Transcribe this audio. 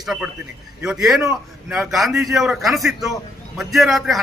ಇಷ್ಟಪಡ್ತೀನಿ. ಇವತ್ತೇನು ಗಾಂಧೀಜಿಯವರ ಕನಸಿತ್ತು, ಮಧ್ಯರಾತ್ರಿ.